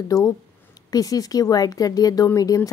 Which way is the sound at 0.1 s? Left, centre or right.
Left.